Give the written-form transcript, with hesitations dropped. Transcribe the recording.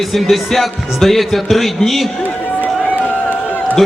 80, здається, 3 дні. До